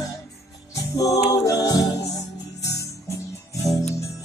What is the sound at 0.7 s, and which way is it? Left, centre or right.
Music, left.